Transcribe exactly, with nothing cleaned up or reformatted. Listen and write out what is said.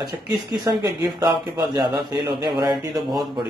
अच्छा, किस किस्म के गिफ्ट आपके पास ज्यादा सेल होते हैं? वैरायटी तो बहुत बड़ी।